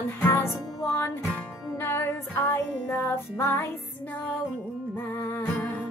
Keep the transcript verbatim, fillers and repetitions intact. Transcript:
Has one knows I love my snowman.